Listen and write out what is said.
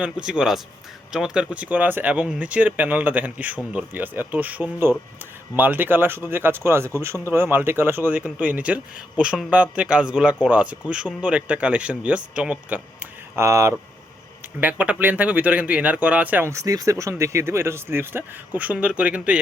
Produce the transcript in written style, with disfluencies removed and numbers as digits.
কুচি করা আছে, চমৎকার কুচি করা আছে। এবং নিচের প্যানেলটা দেখেন কি সুন্দর পিয়াস, এত সুন্দর মাল্টি কালার সুতো দিয়ে কাজ করা আছে, খুবই সুন্দরভাবে মাল্টি কালার সুতো দিয়ে কিন্তু এই নিচের পোর্শনটাতে কাজগুলা করা আছে। খুবই সুন্দর একটা কালেকশন বিয়াস, চমৎকার। আর ব্যাকপার্টটা প্লেন থাকবে, ভিতরে কিন্তু এনার করা আছে। এবং স্লিভসের পোর্শন দেখিয়ে দেবো, এটা হচ্ছে স্লিভসটা খুব সুন্দর করে কিন্তু।